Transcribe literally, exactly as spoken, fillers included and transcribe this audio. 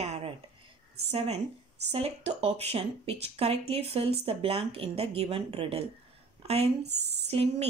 Carrot. Seven. Select the option which correctly fills the blank in the given riddle. I am slimming.